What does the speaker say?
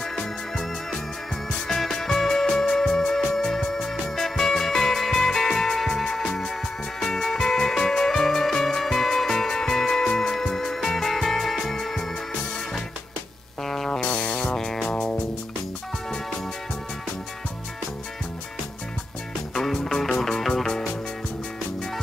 (no speech)